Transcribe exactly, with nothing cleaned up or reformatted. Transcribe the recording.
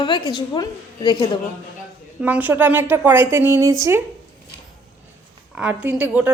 কিছুক্ষণ রেখে দেবো। মাংসটা আমি একটা কড়াইতে নিয়ে নিয়েছি, আর তিনটে গোটা।